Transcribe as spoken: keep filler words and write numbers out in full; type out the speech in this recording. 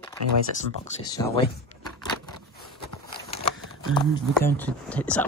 Anyways, let's unbox this, shall we? And we're going to take this out.